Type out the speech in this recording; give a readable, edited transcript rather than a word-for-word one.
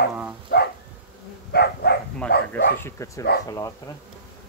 Acum că a găsit și cățelul să latră.